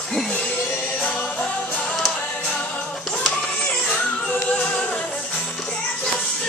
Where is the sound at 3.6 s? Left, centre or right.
Left.